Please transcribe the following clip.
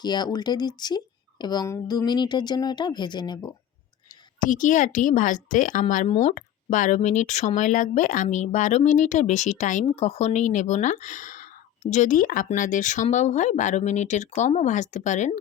উল্টে দিচ্ছি এবং 2 মিনিটের জন্য এটা ভেজে নেব। টিকিয়াটি ভাজতে আমার মোট 12 মিনিট সময় লাগবে। আমি 12 মিনিটের বেশি টাইম কখনোই নেব না। যদি আপনাদের সম্ভব হয় 12 মিনিটের কমও ভাজতে পারেন।